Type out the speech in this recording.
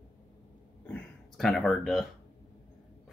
It's kind of hard to